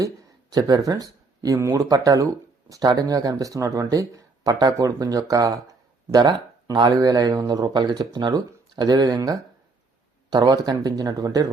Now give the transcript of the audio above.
చెప్పారు ఫ్రెండ్స్. ఈ మూడు పట్టాలు స్టార్టింగ్గా కనిపిస్తున్నటువంటి పట్టా కోడిపుంజు యొక్క ధర 4,500 రూపాయలుగా చెప్తున్నారు. అదేవిధంగా తర్వాత కనిపించినటువంటి